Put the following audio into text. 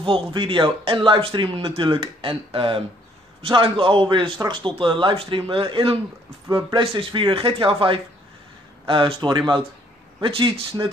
Volgende video en livestreamen natuurlijk. En waarschijnlijk alweer straks tot de livestream in een PlayStation 4 GTA 5 story mode. Met cheats natuurlijk.